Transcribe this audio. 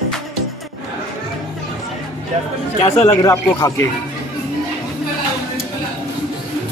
कैसा लग रहा है आपको खा के?